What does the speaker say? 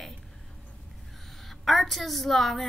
Art is long.